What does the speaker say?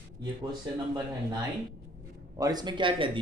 ये question number है 9 और इसमें क्या क्या दिया।